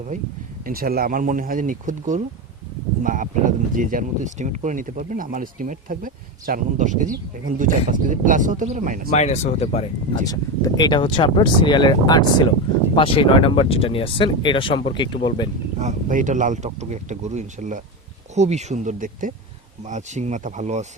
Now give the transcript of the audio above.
ভাই ইনশাল্লাহ আমার মনে হয় যে নিখুঁত গরু, আপনারা যে যার মতো এস্টিমেট করে নিতে পারবেন। আমার এস্টিমেট থাকবে 4 মণ 10 কেজি, এখন 2-4-5 কেজি প্লাস হতে পারে, মাইনাস মাইনাসও হতে পারে। আচ্ছা, তো এটা হচ্ছে আপনার সিরিয়ালের 8 ছিল। পাশেই 9 নম্বর যেটা নিয়ে আসছেন, এটা সম্পর্কে একটু বলবেন। ভাই এটা লাল টকটকে একটা গরু, ইনশাল্লাহ খুবই সুন্দর দেখতে, শিং মাথা ভালো আছে।